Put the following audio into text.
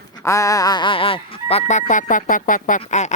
আয় আয় আয় আয় আয়, পাক পাক পাক পাক পাক পাক পাক, আয়।